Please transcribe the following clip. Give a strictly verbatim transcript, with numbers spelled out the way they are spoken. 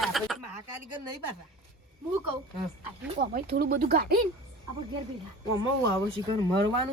મહાકારીગર નહીં પાછા. હું કહું, હા. આટલું અમાય થોડું બધું ગાડીને આપણે ઘેર ભેગા. ઓમાં હું આવે શિખર મરવાનું.